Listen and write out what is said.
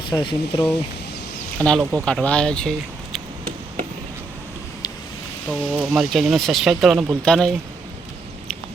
છે મિત્રો, ઘણા લોકો કાઢવા આવ્યા છે. તો અમારી ચેનલને સબસ્ક્રાઈબ કરવાનું ભૂલતા નહીં.